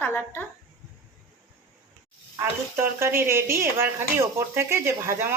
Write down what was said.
কালারটা। আলুর তরকারি রেডি। এবার খালি ওপর থেকে যে ভাজা।